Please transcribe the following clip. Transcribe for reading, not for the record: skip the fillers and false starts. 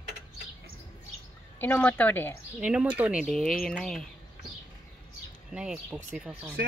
อิโนโมโตะเด้ อิโนโมโตะนี่เด้ อยู่ในกระปุกสีฟ้าๆ